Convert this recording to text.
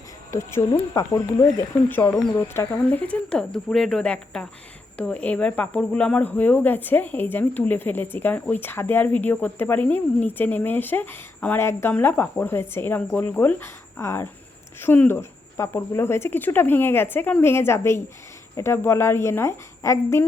তো চলুন পাঁপড়গুলো দেখুন, চরম রোদটা কেমন দেখেছেন তো, দুপুরের রোদ একটা। তো এবার পাঁপড়গুলো আমার হয়েও গেছে, এই যে আমি তুলে ফেলেছি, কারণ ওই ছাদে আর ভিডিও করতে পারিনি। নিচে নেমে এসে আমার এক গামলা পাঁপড় হয়েছে, এরম গোল গোল আর সুন্দর পাঁপড়গুলো হয়েছে। কিছুটা ভেঙে গেছে, কারণ ভেঙে যাবেই, এটা বলার ইয়ে নয়। একদিন।